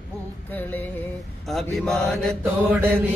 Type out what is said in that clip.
പൂക്കളെ. അഭിമാനത്തോടെ.